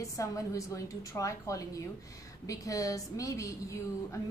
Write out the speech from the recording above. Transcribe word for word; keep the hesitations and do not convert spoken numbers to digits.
Someone who is going to try calling you, because maybe you.